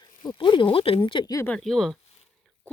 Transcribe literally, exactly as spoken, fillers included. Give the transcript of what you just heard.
뿌리 요것도 이제 이거 봐, 이거.